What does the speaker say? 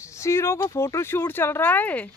Sero को photo shoot चल रहा है।